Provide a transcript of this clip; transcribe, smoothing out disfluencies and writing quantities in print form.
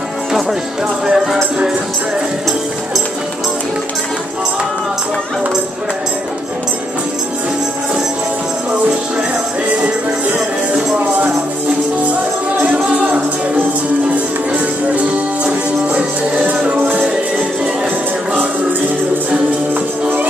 Sorry.